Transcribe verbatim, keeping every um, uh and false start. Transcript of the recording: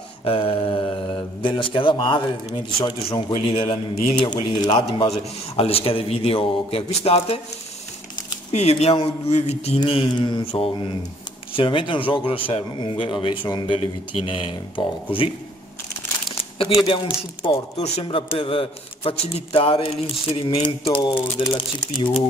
eh, della scheda madre, altrimenti di solito sono quelli della Nvidia o quelli dell'A T I in base alle schede video che acquistate. Qui abbiamo due vitini, non so, sinceramente non so cosa servono, comunque vabbè, sono delle vitine un po' così. E qui abbiamo un supporto, sembra per facilitare l'inserimento della C P U.